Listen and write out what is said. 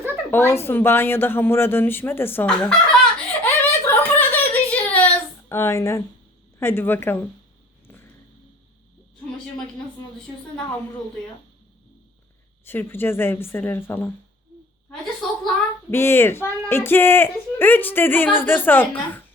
Olsun, banyoda hamura dönüşme de sonra. Evet, hamura dönüşürüz. Aynen. Hadi bakalım. Çamaşır makinesine düşünsene hamur oluyor. Çırpacağız elbiseleri falan. Hadi sok lan. Bir, iki, üç dediğimizde sok. Gözlerini.